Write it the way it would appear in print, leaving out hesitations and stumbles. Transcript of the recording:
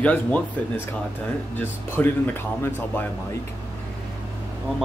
You guys want fitness content, just put it in the comments. I'll buy a mic.